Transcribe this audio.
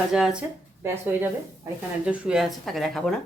ভাজা আছে, ব্যাস হয়ে যাবে। আর এখানে একজন শুয়ে আছে, তাকে দেখাবো না।